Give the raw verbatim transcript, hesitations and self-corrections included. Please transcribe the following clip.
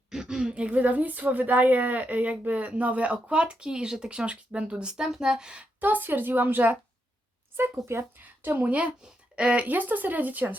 Jak wydawnictwo wydaje y, jakby nowe okładki i że te książki będą dostępne, to stwierdziłam, że zakupię. Czemu nie? Y, Jest to seria dziecięca.